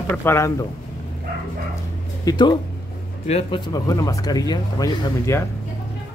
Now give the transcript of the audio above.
Preparando. ¿Y tú? ¿Te hubieras puesto mejor una mascarilla, tamaño familiar?